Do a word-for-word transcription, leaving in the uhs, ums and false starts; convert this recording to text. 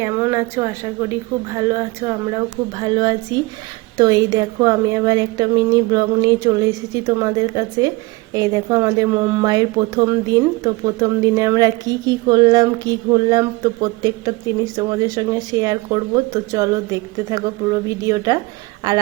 কেমন আছো? আশা করি খুব ভালো আছো, আমরাও খুব ভালো আছি। তো এই দেখো, আমি আবার একটা মিনি ব্লগ নিয়ে চলে এসেছি তোমাদের কাছে। এই দেখো, আমাদের মুম্বাইয়ের প্রথম দিন। তো প্রথম দিনে আমরা কি কি করলাম, কি ঘুরলাম, তো প্রত্যেকটা জিনিস তোমাদের সঙ্গে শেয়ার করব। তো চলো দেখতে থাকো পুরো ভিডিওটা। আর।